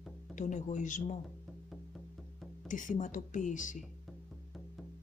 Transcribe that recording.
Τον εγωισμό, τη θυματοποίηση.